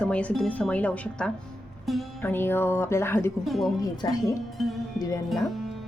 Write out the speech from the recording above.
समई असेल तुम्ही समई लावू शकता. आणि आपल्याला हळदी कुंकू वाहून घ्यायचं आहे दिव्यांना.